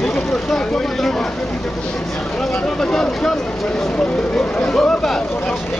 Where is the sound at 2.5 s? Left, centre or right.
Centre.